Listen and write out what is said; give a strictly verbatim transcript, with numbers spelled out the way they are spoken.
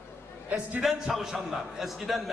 Eskiden çalışanlar, eskiden.